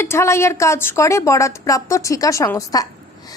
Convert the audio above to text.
ঢালাইয়ের কাজ করে বরাতপ্রাপ্ত ঠিকা সংস্থা।